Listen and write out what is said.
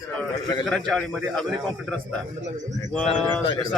विटकरांच्या आळीमध्ये अजूनही कॉन्क्रीट रस्ता व.